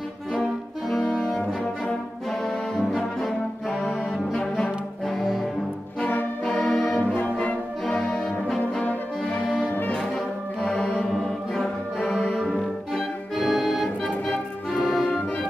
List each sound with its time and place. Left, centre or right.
2.4 s brass instrument: centre
6.6 s brass instrument: centre
6.9 s music: left
7.9 s music: left
9.7 s brass instrument: left
10.1 s brass instrument: centre
10.8 s music: left
11.1 s music: centre
12.9 s organ: centre